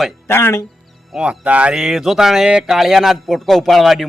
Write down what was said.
તાણી. ઓ તારી જો તાણે કાળિયાના જ પોટકો ઉપાડવા.